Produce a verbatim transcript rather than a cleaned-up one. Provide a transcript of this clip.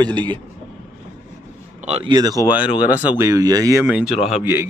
बिजली के। और ये देखो वायर वगैरह सब गई हुई है। ये मेन चौराहा भी है।